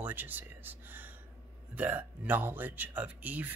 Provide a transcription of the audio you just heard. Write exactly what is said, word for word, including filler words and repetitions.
Knowledges is. The knowledge of evil.